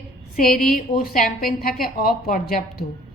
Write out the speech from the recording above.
সেরি ও শ্যাম্পেন থাকে অপর্যাপ্ত।